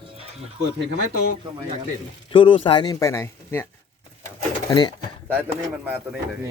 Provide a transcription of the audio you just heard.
เปิดเพลงทำไมโตอยากเล่น ชูดูสายนี่ไปไหน เนี่ย อันนี้ สายตัวนี้มันมาตัวนี้เลย